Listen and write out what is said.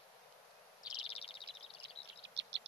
(no speech)